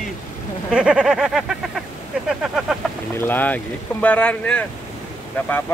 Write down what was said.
Ini lagi. Kembarannya. Nggak apa-apa.